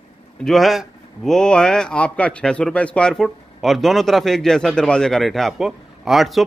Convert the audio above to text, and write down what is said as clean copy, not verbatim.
जो है वो है आपका 600 रुपये स्क्वायर फुट और दोनों तरफ एक जैसा दरवाजे का रेट है आपको 800।